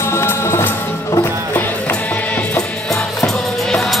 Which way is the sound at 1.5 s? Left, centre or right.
Left.